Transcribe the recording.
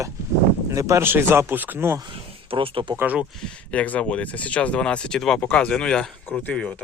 Не перший запуск, но просто покажу, як заводиться. Сейчас 12,2 показує, ну, я крутив його.